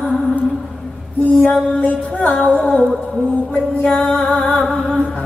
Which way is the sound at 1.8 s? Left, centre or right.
Left.